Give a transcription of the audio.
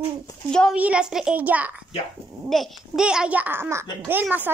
Yo vi la estrella de allá, del más.